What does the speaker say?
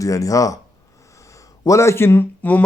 Yani ha. Velakin.